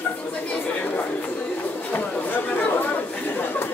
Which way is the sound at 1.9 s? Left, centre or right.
Left.